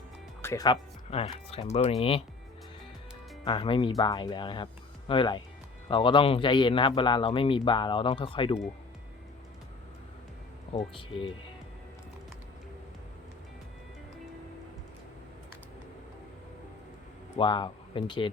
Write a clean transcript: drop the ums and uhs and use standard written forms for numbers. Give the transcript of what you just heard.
โอเคครับ Scramble นี้ ไม่มีบาร์อีกแล้วนะครับ ไม่เป็นไร เราก็ต้องใจเย็นนะครับ เวลาเราไม่มีบาร์เราต้องค่อยๆดู โอเค ว้าว เป็น K